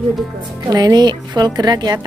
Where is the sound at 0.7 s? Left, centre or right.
Right.